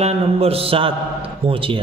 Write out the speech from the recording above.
Number 7 પહોંચ્યા.